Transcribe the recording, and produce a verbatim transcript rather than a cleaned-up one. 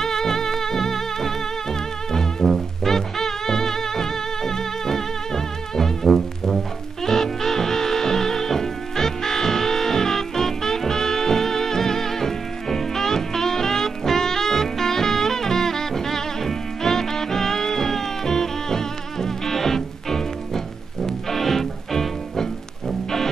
(no speech)